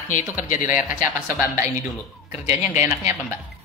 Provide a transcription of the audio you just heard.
Itu kerja di layar kaca apa? Coba Mbak ini dulu. Kerjanya nggak enaknya apa, Mbak?